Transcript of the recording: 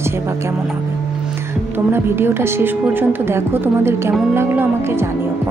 বা কেমন হবে। তোমরা ভিডিওটা শেষ পর্যন্ত দেখো, তোমাদের কেমন লাগলো আমাকে জানিও।